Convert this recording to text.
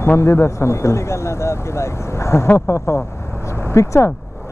मंदिर दर्शन के लिए। निकलना था आपके बाइक से। पिक्चर।